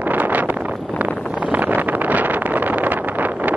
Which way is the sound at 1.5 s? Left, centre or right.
Right.